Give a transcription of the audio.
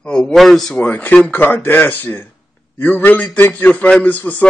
A worse one, Kim Kardashian. You really think you're famous for something?